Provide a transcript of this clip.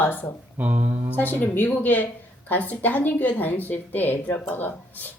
와서. 사실은 미국에 갔을 때 한인교회 다녔을 때 애들 아빠가.